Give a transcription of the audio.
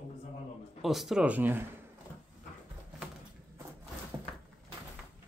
Zawalone. Ostrożnie.